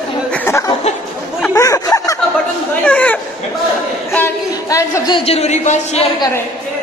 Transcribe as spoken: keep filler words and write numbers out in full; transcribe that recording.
And सबसे जरूरी बात, शेयर करें।